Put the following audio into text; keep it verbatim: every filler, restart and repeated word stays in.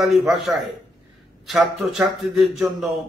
ভাষায় ছাত্রছাত্রীদের জন্য।